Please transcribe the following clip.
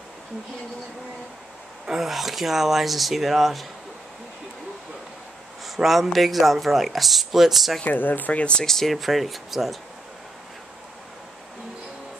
Can you handle it, Red? Oh god, why is this even on? Ron Biggs on for like a split second, and then friggin' 16 and Prady comes on.